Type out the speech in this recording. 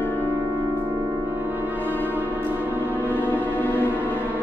(no speech)